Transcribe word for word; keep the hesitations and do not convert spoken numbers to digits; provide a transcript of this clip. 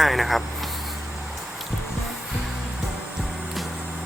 ายๆนะครับ